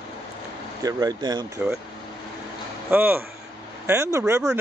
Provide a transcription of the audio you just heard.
Get right down to it. Oh, and the river.